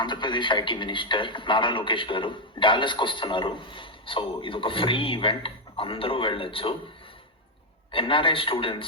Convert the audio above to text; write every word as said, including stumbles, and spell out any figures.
Andhra Pradesh IT minister Nara Lokesh గారు డాలస్కి వస్తున్నారు. So ఇది ఒక ఫ్రీ ఈవెంట్, అందరూ వెళ్ళొచ్చు. NRI students.